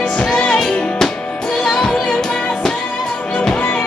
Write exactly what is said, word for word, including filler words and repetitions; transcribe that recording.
Shame, with only myself to blame.